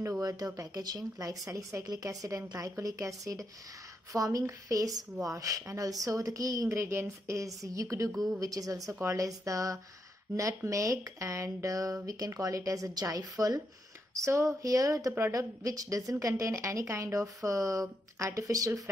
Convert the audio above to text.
Over the packaging, like salicylic acid and glycolic acid foaming face wash, and also the key ingredients is Yugdugu, which is also called as the nutmeg, and we can call it as a jaiphal. So here the product which doesn't contain any kind of artificial